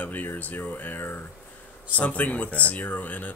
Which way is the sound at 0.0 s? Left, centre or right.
Left.